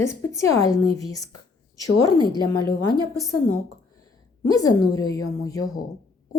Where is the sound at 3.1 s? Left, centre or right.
Centre.